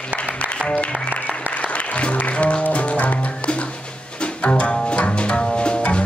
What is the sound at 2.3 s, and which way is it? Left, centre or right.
Music, left.